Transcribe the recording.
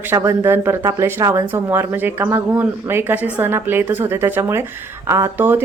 रक्षाबंधन, परत आपले श्रावण सोमवार, म्हणजे एकामागून एक असे सण आपले येतच होते. त्याच्यामुळे तो.